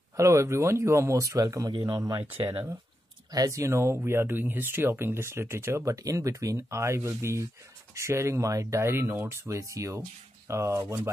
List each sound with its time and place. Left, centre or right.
0.2 s speech: right
2.1 s speech: right
3.3 s speech: right